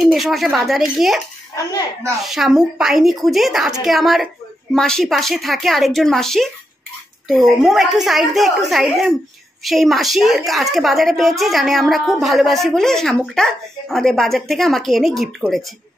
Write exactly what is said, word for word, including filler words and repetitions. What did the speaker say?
মেসোমশাই বাজারে গিয়ে শামুক পাইনি খুঁজে, তা আজকে আমার মাসি পাশে থাকে, আরেকজন মাসি, তো মোম একটু সাইড দে, একটু সাইড দে। সেই মাসি আজকে বাজারে পেয়েছে, জানে আমরা খুব ভালোবাসি বলে শামুকটা আমাদের বাজার থেকে আমাকে এনে গিফট করেছে।